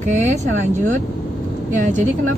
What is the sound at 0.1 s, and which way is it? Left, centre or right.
Speech, right.